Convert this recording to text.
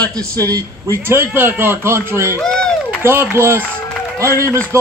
The city. We take back our country. God bless. My name is Bill.